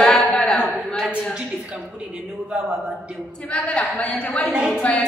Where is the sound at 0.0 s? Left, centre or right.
Centre.